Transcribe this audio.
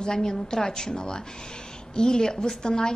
Взамен утраченного или восстановить.